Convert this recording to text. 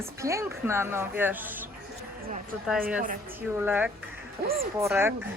Jest piękna, no wiesz. Tutaj jest tiulek, rozporek.